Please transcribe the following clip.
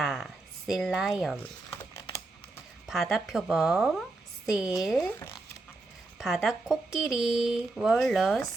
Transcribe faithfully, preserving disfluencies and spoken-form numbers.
Sea lion. 바다표범, seal. 바다 코끼리, walrus.